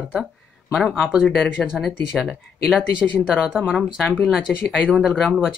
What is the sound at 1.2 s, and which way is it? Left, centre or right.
Speech, left.